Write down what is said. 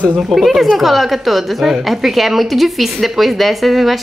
Vocês não Por que eles não colocam todos, né? É porque é muito difícil depois dessas, eu acho.